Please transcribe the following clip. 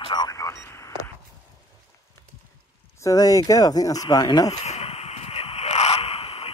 So there you go, I think that's about enough.